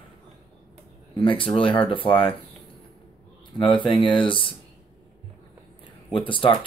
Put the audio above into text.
It makes it really hard to fly. Another thing is, with the stock